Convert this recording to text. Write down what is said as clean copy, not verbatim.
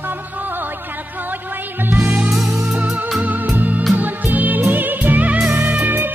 កំខូចខលខូចវៃម្លែងខ្លួនជីនេះ។